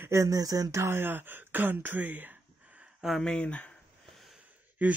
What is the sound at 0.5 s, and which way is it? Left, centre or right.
Speech, right.